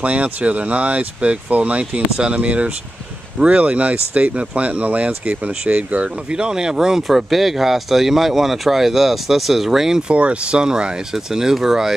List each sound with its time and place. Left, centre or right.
0.0 s speech: right
10.1 s speech: centre